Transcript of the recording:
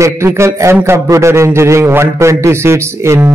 Electrical and Computer Engineering 120 seats in